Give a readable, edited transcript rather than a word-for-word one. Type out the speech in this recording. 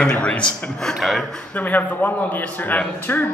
Only reason, okay. Then we have the 1 Longirsu and 2